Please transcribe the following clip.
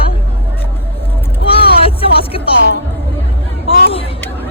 와, 진짜 맛있겠다. 아.